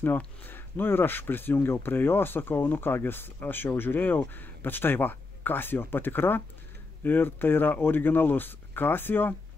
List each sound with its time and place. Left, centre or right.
0.0 s speech: left